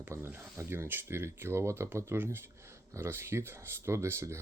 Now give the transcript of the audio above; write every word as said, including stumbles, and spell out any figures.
Панель один і чотири кіловата потужність, розхід сто десять.